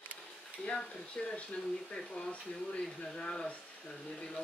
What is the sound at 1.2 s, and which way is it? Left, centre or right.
Speech, left.